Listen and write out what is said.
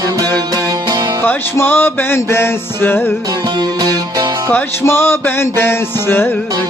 Merden. Kaçma benden sevgilim, kaçma benden sevgilim.